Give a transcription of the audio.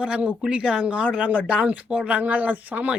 வராங்க, குளிக்கிறாங்க, ஆடுறாங்க, டான்ஸ் போடுறாங்க, எல்லாம் செம.